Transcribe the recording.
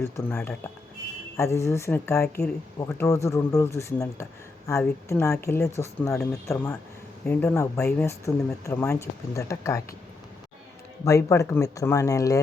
వెళ్తున్నాడట. అది చూసిన కాకి ఒకటి రోజు రెండు రోజులు చూసిందంట. ఆ వ్యక్తి నాకెళ్ళే చూస్తున్నాడు మిత్రమా, ఏంటో నాకు భయం వేస్తుంది మిత్రమా అని చెప్పిందట కాకి. భయపడకు మిత్రమా, నేను.